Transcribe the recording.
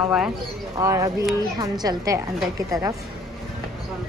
हुआ है। और अभी हम चलते हैं अंदर की तरफ।